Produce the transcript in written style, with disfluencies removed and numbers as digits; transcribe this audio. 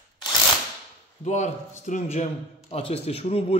Doar strângem aceste șuruburi.